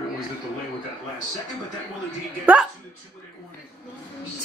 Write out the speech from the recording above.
Was the delay with that last second, but that will indeed get us to the 2-minute warning.